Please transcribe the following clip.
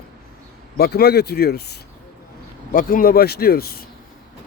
Bakıma götürüyoruz. Bakımla başlıyoruz.